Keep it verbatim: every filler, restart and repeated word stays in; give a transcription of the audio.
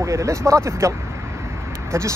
وغيره، ليش مرات يثقل؟ تجي.